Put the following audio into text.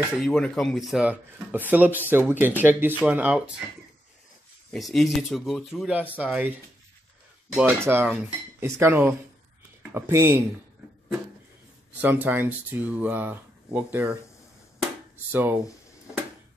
So you want to come with a Phillips so we can check this one out. It's easy to go through that side, but it's kind of a pain sometimes to work there. So.